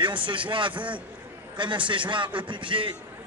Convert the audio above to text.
Et on se joint à vous, comme on s'est joint aux pompiers.